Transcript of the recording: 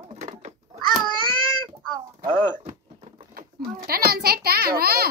Rab no ntxheb rab na.